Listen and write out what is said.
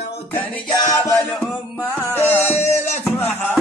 وتنجاب الأمة ليلة.